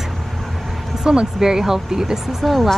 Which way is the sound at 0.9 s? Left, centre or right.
Right.